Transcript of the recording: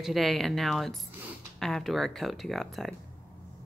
Today, and now I have to wear a coat to go outside.